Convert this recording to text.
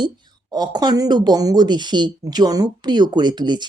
অখণ্ড বঙ্গদেশে জনপ্রিয় করে তুলেছিলেন।